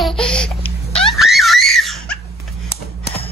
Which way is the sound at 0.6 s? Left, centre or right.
Centre.